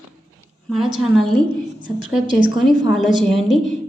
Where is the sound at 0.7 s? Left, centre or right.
Centre.